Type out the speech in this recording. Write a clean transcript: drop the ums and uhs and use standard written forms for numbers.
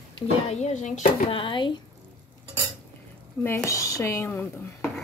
E aí a gente vai mexendo.